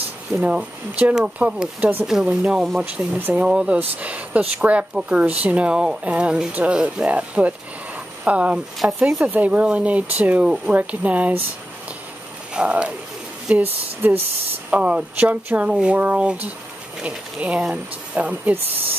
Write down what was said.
You know, general public doesn't really know much. They say, oh, those scrapbookers, you know, and that. But I think that they really need to recognize this junk journal world, and it's